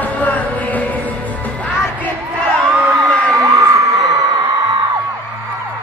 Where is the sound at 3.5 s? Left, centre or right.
Right.